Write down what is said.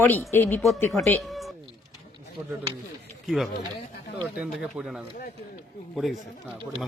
পরই এই বিপত্তি ঘটে। স্পট ডেড হয়ে গেছে। কিভাবে হলো? তো ট্রেন থেকে পড়ে নামে। পড়ে গেছে? হ্যাঁ, পড়ে।